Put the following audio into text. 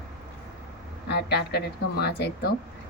আর টাটকা টাটকা মাছ একদম।